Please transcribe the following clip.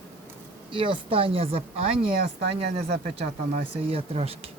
І остання А, ні, остання не запечатана, ось є трошки.